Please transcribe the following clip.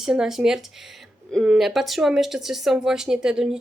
Się na śmierć. Patrzyłam jeszcze, czy są właśnie te doniczki.